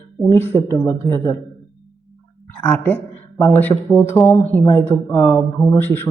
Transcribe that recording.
19 September 2008-এ। বাংলাদেশের প্রথম হিমায়িত ভ্রূণ শিশু।